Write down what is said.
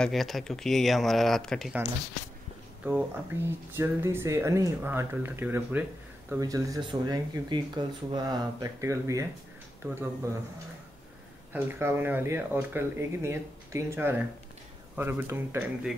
आ गया था क्योंकि ये हमारा रात का ठिकाना। तो अभी जल्दी से, नहीं हाँ 12:30 हो रहे पूरे, तो अभी जल्दी से सो जाएंगे क्योंकि कल सुबह प्रैक्टिकल भी है, तो मतलब हेल्थ ख़राब होने वाली है। और कल एक ही नहीं है, 3-4 हैं। और अभी तुम टाइम देख।